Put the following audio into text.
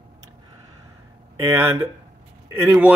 And anyone